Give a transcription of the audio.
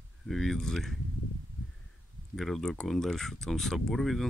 Видзы. Городок вон дальше, там собор виден.